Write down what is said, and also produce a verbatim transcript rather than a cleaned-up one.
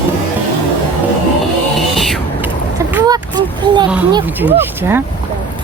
To była kompletnie Widzieliście?